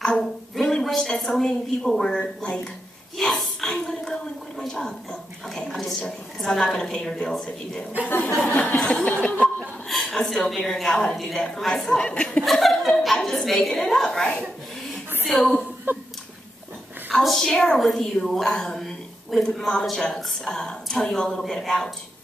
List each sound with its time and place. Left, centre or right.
0.0 s a woman's voice: centre
3.2 s a sound: centre
3.7 s a woman's voice: centre
9.2 s chuckle: left
9.6 s chuckle: centre
10.1 s a woman's voice: centre
12.4 s a woman's voice: centre
15.9 s a sound: right
17.2 s a woman's voice: centre